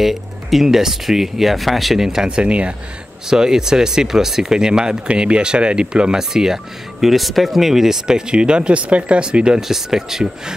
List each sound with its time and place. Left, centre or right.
0.0 s speech: centre
2.2 s speech: right
3.3 s speech: centre
9.6 s speech: centre